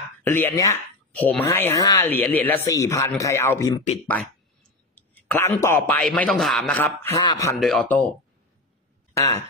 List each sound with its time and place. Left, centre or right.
0.2 s speech: centre
4.9 s speech: centre
9.1 s speech: centre